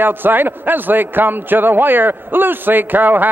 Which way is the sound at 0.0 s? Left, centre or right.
Right.